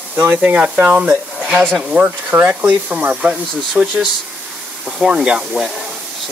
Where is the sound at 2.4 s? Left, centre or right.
Right.